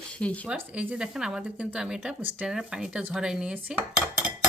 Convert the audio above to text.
এই যে দেখেন আমাদের কিন্তু আমি এটা স্ট্যান্ডের পানিটা ঝরাই নিয়েছি।